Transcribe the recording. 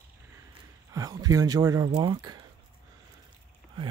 I hope you enjoyed our walk. I